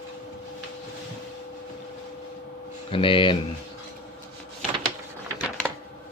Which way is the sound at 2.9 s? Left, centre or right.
Left.